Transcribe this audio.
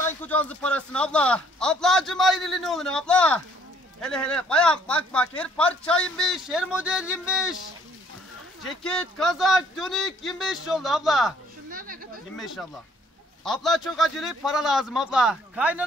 Kocanızın parasını abla. Abla acımayın elini oğlunu abla. Hele hele bayan bak bak her parça 25, her model 25. Ceket, kazak, dönük 25 oldu abla. Şunlar ne kadar? 25 abla. Abla çok acele para lazım abla. Kaynana.